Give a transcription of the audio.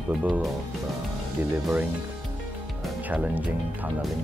Capable of delivering challenging tunneling.